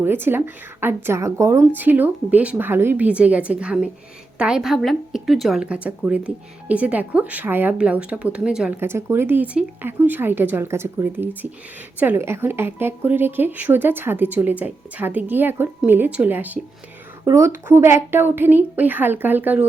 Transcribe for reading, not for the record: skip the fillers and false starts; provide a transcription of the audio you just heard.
করেছিলাম, আর যা গরম ছিল বেশ ভালোই ভিজে গেছে ঘামে, তাই ভাবলাম একটু জলকাচা করে দিই। এই যে দেখো, সায়া ব্লাউজটা প্রথমে জলকাচা করে দিয়েছি, এখন শাড়িটা জলকাচা করে দিয়েছি। চলো এখন এক এক করে রেখে সোজা ছাদে চলে যাই। ছাদে গিয়ে এখন মেলে চলে আসি। রোদ খুব একটা ওঠেনি, ওই হালকা হালকা রোদ।